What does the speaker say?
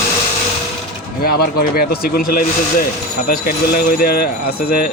আমি আবার করিবে, এত চিকন সেলাই দিছে যে 27 কাটবেলা কই দিয়ে আছে যে।